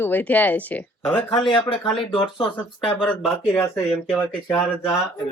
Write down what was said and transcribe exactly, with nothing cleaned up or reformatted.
વધ્યા છે. હવે ખાલી આપણે ખાલી દોઢસો સબસ્ક્રાઈબર જ બાકી રહેશે, એમ કહેવાય કે ચાર હજાર.